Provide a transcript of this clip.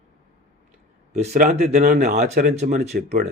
విశ్రాంతి దినాన్ని ఆచరించమని చెప్పాడు.